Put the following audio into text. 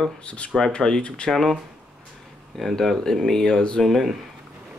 Subscribe to our YouTube channel, and let me zoom in.